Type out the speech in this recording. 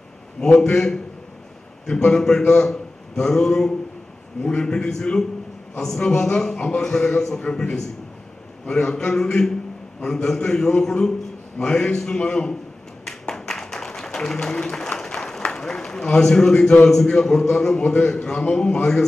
మోతే, తిప్పనపేట, ధరూరు 3 ఎంపీటీసీలు, హస్నాబాద, అంబార్పేట కలిసి ఒక ఎంపీటీసీ. మరి అక్కడి నుండి మన దళిత యువకుడు మహేష్ను మనం ఆశీర్వదించవలసిందిగా కోరుతాను. మోతే గ్రామము మాదిగ.